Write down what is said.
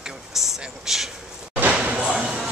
Go get a sandwich.